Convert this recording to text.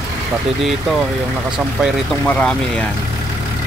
Pati dito, yung nakasampay ritong marami yan.